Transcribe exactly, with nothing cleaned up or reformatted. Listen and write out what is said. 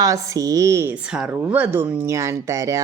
സർവതും ഞാൻ തരാം.